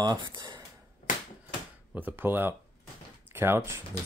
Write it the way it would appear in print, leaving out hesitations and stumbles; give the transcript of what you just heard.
Loft with a pull-out couch.